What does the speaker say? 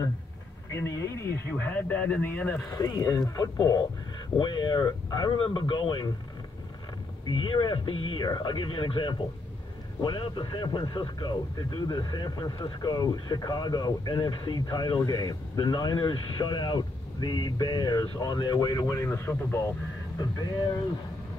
In the 80s, you had that in the NFC in football, where I remember going year after year. I'll give you an example. Went out to San Francisco to do the San Francisco-Chicago NFC title game. The Niners shut out the Bears on their way to winning the Super Bowl. The Bears